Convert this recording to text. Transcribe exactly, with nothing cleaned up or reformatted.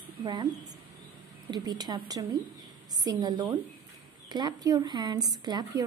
Rhymes. Repeat after me. Sing alone. Clap your hands, clap your